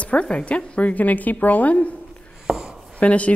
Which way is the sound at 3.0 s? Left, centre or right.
Left.